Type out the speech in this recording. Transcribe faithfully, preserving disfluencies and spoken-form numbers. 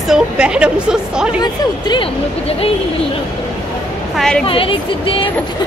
So bad, I'm so sorry. कहाँ से उतरे हम लोग को जगह ही नहीं मिल रहा। Fire exit. Fire exit दे।